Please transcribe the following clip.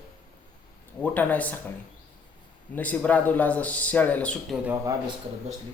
उठा नाही सकाळी. नशीब राधूला आज शाळेला सुट्टी होती बघा, अभ्यास करत बसली.